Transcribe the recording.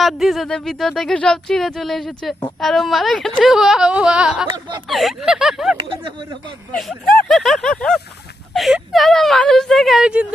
হাত দিয়েছে তো ভিতর থেকে সব ছিঁড়ে চলে এসেছে আর ও মারা গেছে। ওয়া ওয়া। তারা মানুষ থেকে আমি চিন্তা।